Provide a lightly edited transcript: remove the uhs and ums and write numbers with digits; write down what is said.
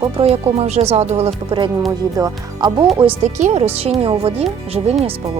Про яку ми вже згадували в попередньому відео, або ось такі розчинні у воді живильні сполуки.